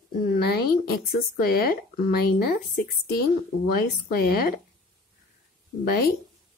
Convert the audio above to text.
9x squared minus 16y squared by.